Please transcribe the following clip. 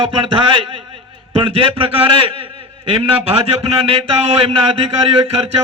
પણ થાય, પણ જે પ્રકારે એમના ભાજપના નેતાઓ, એમના અધિકારીઓએ ખર્ચા.